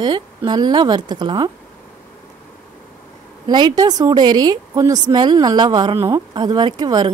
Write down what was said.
நல்லா வறுத்துக்கலாம். லைட்டாக சூடேறி கொஞ்சம் ஸ்மெல் நல்லா வரணும், அது வரைக்கும் வருங்க.